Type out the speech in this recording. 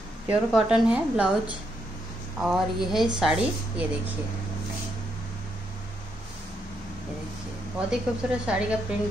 Pure cotton है blouse. और ये है साड़ी, ये देखिए, बहुत ही खूबसूरत साड़ी का प्रिंट।